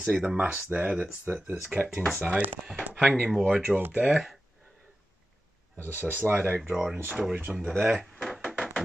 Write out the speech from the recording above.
See the mast there that's kept inside. Hanging wardrobe there. As I say, slide out drawer and storage under there.